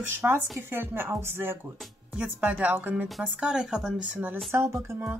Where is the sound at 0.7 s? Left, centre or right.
Right.